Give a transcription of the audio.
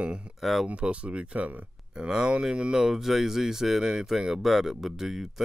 Album supposed to be coming. And I don't even know if Jay-Z said anything about it, but do you think?